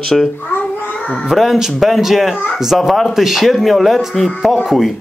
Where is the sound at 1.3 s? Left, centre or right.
Centre.